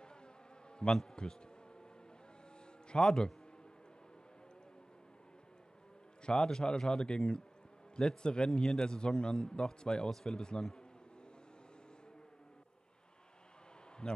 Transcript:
Wand geküsst. Schade. Schade, schade, schade. Gegen letzte Rennen hier in der Saison dann doch zwei Ausfälle bislang. Ja,